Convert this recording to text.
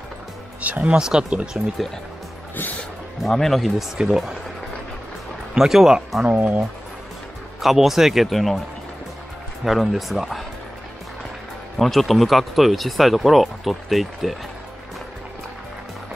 シャインマスカットを一応見て、まあ、雨の日ですけど、まあ今日は、花房成形というのをやるんですが、このちょっと無角という小さいところを取っていって、